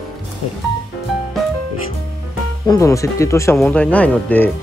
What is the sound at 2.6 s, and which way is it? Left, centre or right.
Speech, centre.